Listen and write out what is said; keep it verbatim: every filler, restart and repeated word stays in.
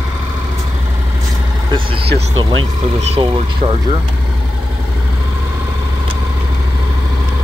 This is just the length for the solar charger.